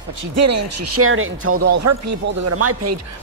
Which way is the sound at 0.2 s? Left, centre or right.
Right.